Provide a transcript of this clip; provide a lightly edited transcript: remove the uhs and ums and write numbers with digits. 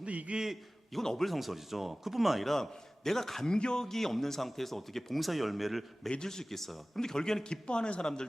근데 이건 어불성설이죠. 그뿐만 아니라 내가 감격이 없는 상태에서 어떻게 봉사의 열매를 맺을 수 있겠어요? 근데 결국에는 기뻐하는 사람들.